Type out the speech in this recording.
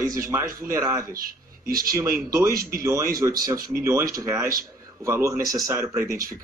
Países mais vulneráveis e estima em 2 bilhões e 800 milhões de reais o valor necessário para identificar.